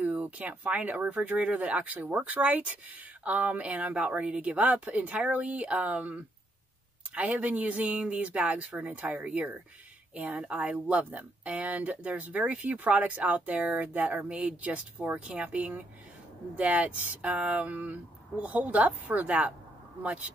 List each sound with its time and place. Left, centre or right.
0.0 s speech: right